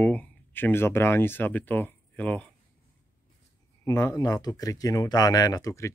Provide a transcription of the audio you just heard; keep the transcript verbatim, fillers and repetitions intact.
Čím zabrání se, aby to jelo na, na tu krytinu, tá ne na tu krytinu.